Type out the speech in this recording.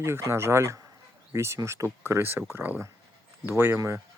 Їх, на жаль, 8 штук криси вкрали. Двоє ми.